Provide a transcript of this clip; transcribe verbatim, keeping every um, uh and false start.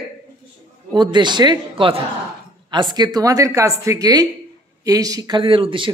উদ্দেশ্যে কথা। আজকে তোমাদের কাছ থেকেই এই শিক্ষার্থীদের উদ্দেশ্যে।